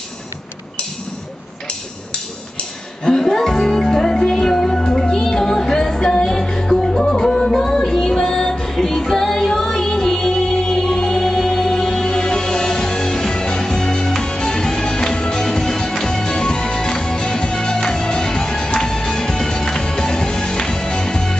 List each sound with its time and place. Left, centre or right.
3.0 s music: centre